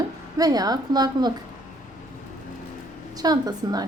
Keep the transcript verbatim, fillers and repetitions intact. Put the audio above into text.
Veya kulaklık çantasının.